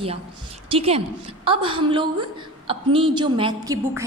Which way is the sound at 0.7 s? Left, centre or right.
Centre.